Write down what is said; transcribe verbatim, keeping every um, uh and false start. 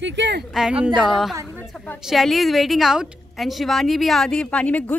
ठीक है। And Shaili is waiting out and Shivani भी आधी पानी में घुस।